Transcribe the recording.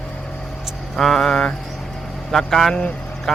หลักการ